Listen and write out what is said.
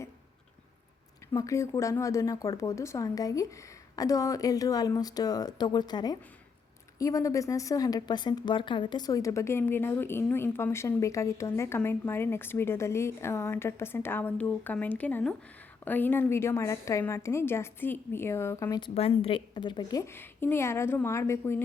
ಮಕ್ಕಳಿಗೂ ಕೂಡ ಅದನ್ನು ಕೊಡ್ಬೋದು. ಸೊ ಹಾಗಾಗಿ ಅದು ಎಲ್ಲರೂ ಆಲ್ಮೋಸ್ಟ್ ತೊಗೊಳ್ತಾರೆ. ಈ ಒಂದು ಬಿಸ್ನೆಸ್ 100% ವರ್ಕ್ ಆಗುತ್ತೆ. ಸೊ ಇದ್ರ ಬಗ್ಗೆ ನಿಮ್ಗೆ ಏನಾದರೂ ಇನ್ನೂ ಇನ್ಫಾರ್ಮೇಷನ್ ಬೇಕಾಗಿತ್ತು ಅಂದರೆ ಕಮೆಂಟ್ ಮಾಡಿ. ನೆಕ್ಸ್ಟ್ ವೀಡಿಯೋದಲ್ಲಿ 100% ಆ ಒಂದು ಕಮೆಂಟ್ಗೆ ನಾನು ಇನ್ನೊಂದು ವೀಡಿಯೋ ಮಾಡೋಕ್ಕೆ ಟ್ರೈ ಮಾಡ್ತೀನಿ, ಜಾಸ್ತಿ ಕಮೆಂಟ್ಸ್ ಬಂದರೆ ಅದ್ರ ಬಗ್ಗೆ. ಇನ್ನು ಯಾರಾದರೂ ಮಾಡಬೇಕು, ಇನ್ನು.